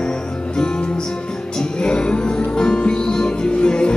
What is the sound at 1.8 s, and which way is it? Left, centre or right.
Music, left.